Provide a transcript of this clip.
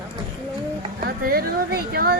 Tus dub dij cov.